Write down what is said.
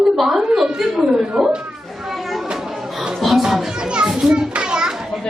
근데 마음은 어때 보여요? 맞아.